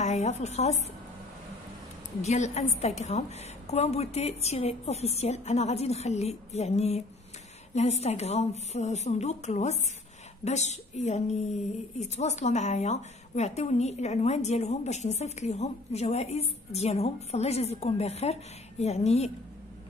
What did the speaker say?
معايا في الخاص ديال الانستغرام coinbeauté-officiel. أنا غادي نخلي يعني الانستغرام في صندوق الوصف باش يعني يتواصلوا معايا ويعطيوني العنوان ديالهم باش نصيفط لهم الجوائز ديالهم. فالله يجازيكم بخير يعني.